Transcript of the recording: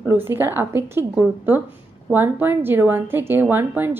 লসিকার আপেক্ষিক গুরুত্ব 1.01 থেকে 1.